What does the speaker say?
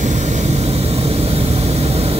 (no speech)